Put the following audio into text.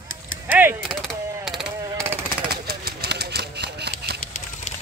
Hey!